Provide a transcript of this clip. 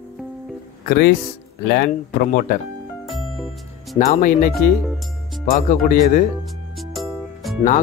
Chris land promoter. நாம் இன்னைக்கு பார்க்கக்கூடியது.